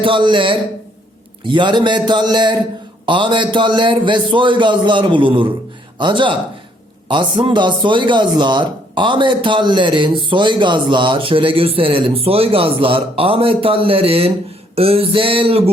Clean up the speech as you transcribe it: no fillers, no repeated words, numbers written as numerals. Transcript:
Metaller, yarı metaller, ametaller ve soy gazlar bulunur. Ancak aslında soy gazlar ametallerin, soy gazlar, şöyle gösterelim. Soy gazlar ametallerin özel